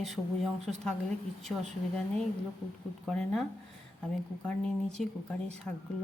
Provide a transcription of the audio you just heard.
সবুজ অংশ থাকলে কিচ্ছু অসুবিধা নেই, এগুলো কুটকুট করে না। আমি কুকার নিয়ে নিয়েছি, কুকারে শাকগুলো।